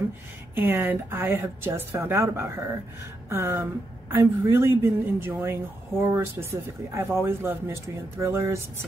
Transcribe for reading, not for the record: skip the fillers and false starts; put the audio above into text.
And I have just found out about her. I've really been enjoying horror specifically. I've always loved mystery and thrillers.